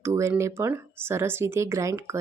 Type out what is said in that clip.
તુવેરને પણ સરસ રીતે ગ્રાઇન્ડ.